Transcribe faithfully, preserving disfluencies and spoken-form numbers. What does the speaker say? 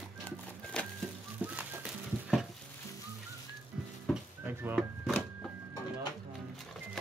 Thanks, Will. You're welcome.